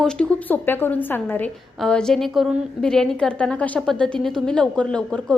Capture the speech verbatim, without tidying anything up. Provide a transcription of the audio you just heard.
गोष्टी खूप सोप्या करून सांगणार आहे, जेणेकरून बिर्याणी करताना कशा पद्धतीने तुम्ही लवकर लवकर करू.